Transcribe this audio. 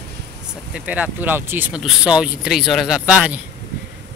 Essa temperatura altíssima do sol de 3 horas da tarde.